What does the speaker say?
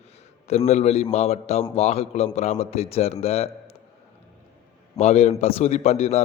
திருநெல்வேலி மாவட்டம் வாகைக்குளம் கிராமத்தைச் சேர்ந்த மாவீரன் பசுபதி பாண்டியனார்.